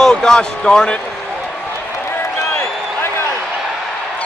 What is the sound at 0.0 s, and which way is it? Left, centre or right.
Speech, centre.